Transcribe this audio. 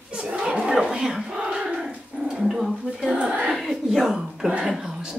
Se igen, Blå her. Om du har overhovedet hedder. Jo, Blå han har også.